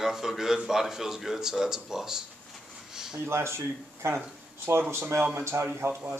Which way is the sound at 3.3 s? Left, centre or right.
Right.